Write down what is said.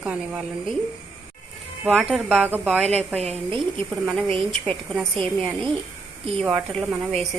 కానివ్వాలండి. Water బాగా boil అయిపోయాయండి. ఇప్పుడు మనం వేయించి పెట్టుకున్న సేమియాని ఈ వాటర్లో మనం.